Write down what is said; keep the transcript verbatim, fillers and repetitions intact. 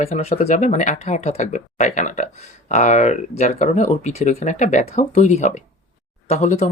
পায়খানার সাথে যাবে, মানে আঠা আঠা থাকবে পায়খানাটা, আর যার কারণে ওর পিঠের ওইখানে একটা ব্যথাও তৈরি হবে। তাহলে তো।